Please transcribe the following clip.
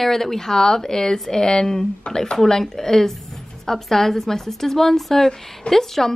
Mirror that we have is in like full length, is upstairs, is my sister's one. So this jumper.